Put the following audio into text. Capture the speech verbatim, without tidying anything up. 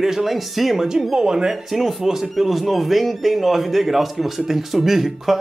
Igreja lá em cima, de boa, né? Se não fosse pelos noventa e nove degraus que você tem que subir.